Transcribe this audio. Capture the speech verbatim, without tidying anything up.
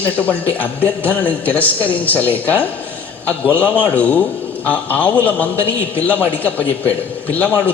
చేసినటువంటి అభ్యర్థనని తిరస్కరించలేక ఆ గొల్లవాడు ఆ ఆవుల మందని ఈ పిల్లవాడికి అప్పచెప్పాడు. పిల్లవాడు.